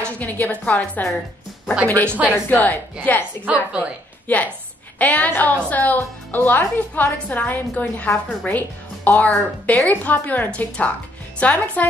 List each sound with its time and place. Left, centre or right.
0.0 s a woman's voice: centre
3.4 s a woman's voice: centre
4.3 s a woman's voice: centre